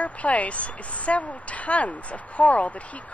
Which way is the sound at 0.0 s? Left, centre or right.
Left.